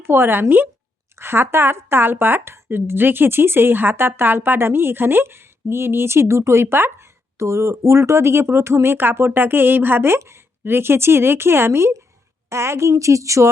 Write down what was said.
পর আমি হাতার তালপাট রেখেছি, সেই হাতার তালপাট আমি এখানে নিয়ে নিয়েছি দুটোই পাট। তো উল্টো দিকে প্রথমে কাপড়টাকে এইভাবে রেখেছি, রেখে আমি 1 ইঞ্চি।